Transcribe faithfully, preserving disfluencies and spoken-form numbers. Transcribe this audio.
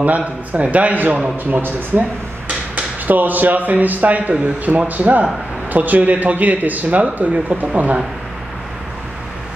なんていうんですかね、大乗の気持ちですね。人を幸せにしたいという気持ちが途中で途切れてしまうということもない。